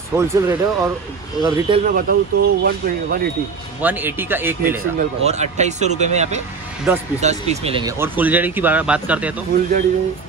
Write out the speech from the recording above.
Wholesale rate है और अगर रिटेल में बताऊँ तो 180। 180 का एक मिलेगा। सिंगल। और 2800 रुपये में यहाँ पे 10 पीस। 10 पीस मिलेंगे। और फुलझड़ी की बात करते हैं तो? फुलझड़ी।